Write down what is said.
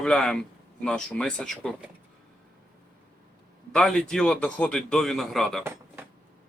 Додаємо в нашу мисочку. Далі діло доходить до винограда.